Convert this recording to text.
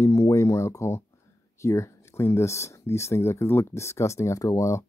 Need way more alcohol here to clean these things up because they look disgusting after a while.